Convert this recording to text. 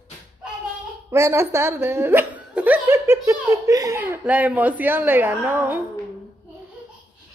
Buenas tardes. La emoción le ganó.